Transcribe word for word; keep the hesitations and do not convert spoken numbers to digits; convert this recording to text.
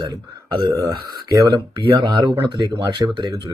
അത് ആ, കേവലം പി ആർ ആരോപണത്തിലേക്കും ആക്ഷേപത്തിലേക്കും ചുരുങ്ങും.